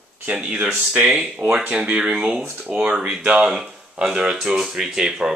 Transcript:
can either stay or can be removed or redone under a 203K program.